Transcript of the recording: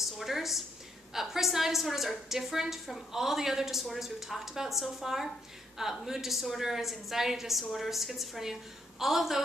Disorders. Personality disorders are different from all the other disorders we've talked about so far. Mood disorders, anxiety disorders, schizophrenia, all of those.